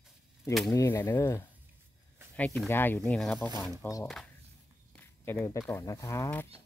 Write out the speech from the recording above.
อยู่นี่แหละเด้อ ให้กินหญ้าอยู่นี่นะครับพ่อควานก็ จะเดินไปก่อนนะครับ